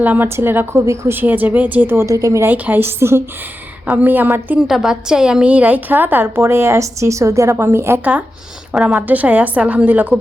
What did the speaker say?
আমার ছেলেরা খুবই খুশি হয়ে যাবে, যেহেতু ওদেরকে আমি রাইখা আসছি। আমি আমার তিনটা বাচ্চাই আমি রাইখা তারপরে আসছি সৌদি আরব, আমি একা। ওরা মাদ্রাসায় আসছে, আলহামদুলিল্লাহ খুব।